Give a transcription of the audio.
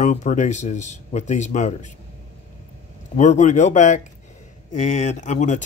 Produces with these motors. We're going to go back and I'm going to